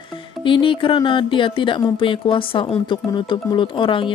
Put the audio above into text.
Ini kerana dia tidak mempunyai kuasa untuk menutup mulut orang.